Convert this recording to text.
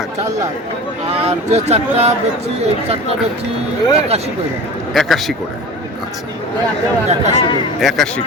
4 লাখ। আর যে চারটা বেচছি, এই চারটা বেচছি 81 করে। 81 করে, আচ্ছা। 81 করে। 81।